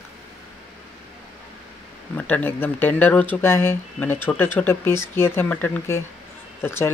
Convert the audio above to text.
Mutton एकदम tender हो चुका है। मैंने छोटे छोटे पीस किए थे मटन के। तो चलिए।